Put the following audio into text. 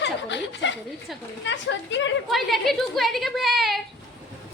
ইচ্ছা করে, ইচ্ছা করে, ইচ্ছা করে। না, সত্যি করে। কই দেখি টুকু, এদিকে ফের।